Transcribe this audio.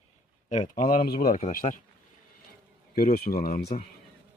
Evet, anarımız burada arkadaşlar. Görüyorsunuz anarımızı.